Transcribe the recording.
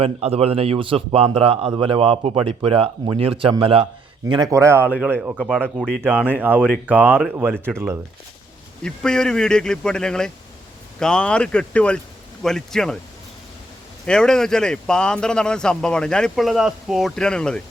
അതുപോലെ തന്നെ യൂസുഫ് പാന്ത്ര, അതുപോലെ വാപ്പു പടിപ്പുര, മുനീർ ചമ്മല, ഇങ്ങനെ കുറേ ആളുകൾ ഒക്കെ പാടെ കൂടിയിട്ടാണ് ആ ഒരു കാറ് വലിച്ചിട്ടുള്ളത്. ഇപ്പോൾ ഈ ഒരു വീഡിയോ ക്ലിപ്പ് കണ്ടില്ലേ നിങ്ങൾ? കാറ് കെട്ട് വലിച്ചാണത്. എവിടെയെന്ന് വെച്ചാലേ പാന്ത്ര നടന്ന സംഭവമാണ്. ഞാനിപ്പോൾ ഉള്ളത് ആ സ്പോട്ടിലാണ് ഉള്ളത്.